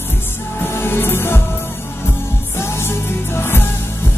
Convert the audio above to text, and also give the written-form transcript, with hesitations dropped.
תישאר איתי כל הזמן, רוצה שתתרחק.